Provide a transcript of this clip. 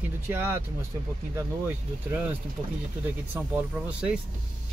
Do teatro, mostrei um pouquinho da noite, do trânsito, um pouquinho de tudo aqui de São Paulo para vocês.